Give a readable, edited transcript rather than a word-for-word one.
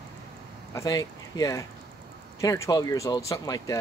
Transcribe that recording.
I think, yeah, 10 or 12 years old, something like that.